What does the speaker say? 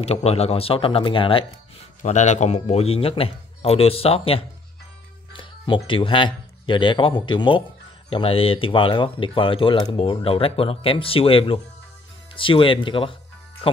Chục rồi là còn 650 ngàn đấy. Và đây là còn một bộ duy nhất này, audio short nha, 1,2 triệu, giờ để các bác 1,1 triệu. Dòng này thì tuyệt vời đấy các bác, tuyệt vời ở chỗ là cái bộ đầu rách của nó kém siêu êm luôn, siêu êm cho các bác. Không.